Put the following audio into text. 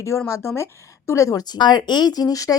ভিডিওর মাধ্যমে তুলে ধরছি। আর এই জিনিসটাই।